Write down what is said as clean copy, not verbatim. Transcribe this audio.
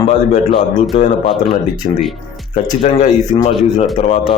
అంబాజీపేటలో అద్భుతమైన పాత్ర నటించింది. ఖచ్చితంగా ఈ సినిమా చూసిన తర్వాత.